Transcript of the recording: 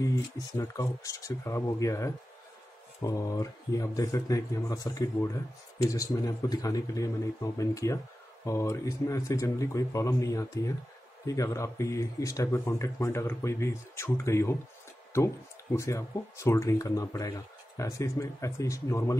इस नट का स्ट्रक्चर ख़राब हो गया है। और ये आप देख सकते हैं कि हमारा सर्किट बोर्ड है। ये जस्ट मैंने आपको दिखाने के लिए मैंने इतना ओपन किया और इसमें ऐसे जनरली कोई प्रॉब्लम नहीं आती है, ठीक है। अगर आपकी इस टाइप का कॉन्टैक्ट पॉइंट अगर कोई भी छूट गई हो तो उसे आपको सोल्डरिंग करना पड़ेगा। ऐसे इसमें ऐसे नॉर्मली।